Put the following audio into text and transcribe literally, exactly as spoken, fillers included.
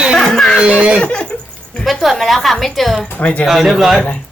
เอง หนูไปตรวจมาแล้วค่ะ ไม่เจอ ไม่เจอ เอาเรียบร้อย นะ